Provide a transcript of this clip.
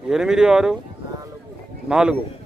864.